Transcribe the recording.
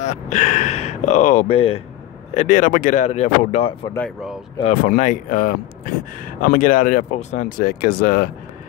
Oh man. And then I'm gonna get out of there for dark, for night rolls, for night. I'm gonna get out of there for sunset, cause.